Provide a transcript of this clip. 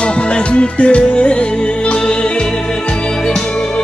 លេះទេ។